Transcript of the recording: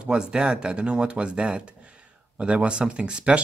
Was that? I don't know what was that, but that was something special.